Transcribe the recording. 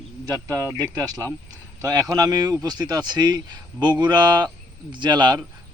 জাতটা দেখতে আসলাম। তো এখন আমি উপস্থিত আছি বগুড়া জেলার।